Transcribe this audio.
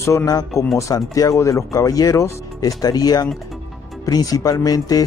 Zona como Santiago de los Caballeros estarían principalmente.